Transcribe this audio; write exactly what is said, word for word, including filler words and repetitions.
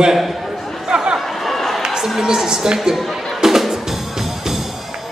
Wet. Somebody must have spanked him.